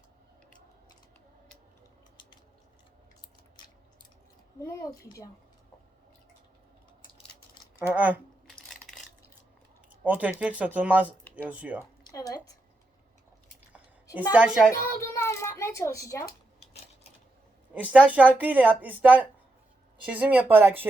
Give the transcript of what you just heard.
Bunu mu okuyacağım? Aa. O tek tek satılmaz yazıyor. Evet. Şimdi ben bunun ne olduğunu anlatmaya çalışacağım. İster şarkıyla yap, ister çizim yaparak şey.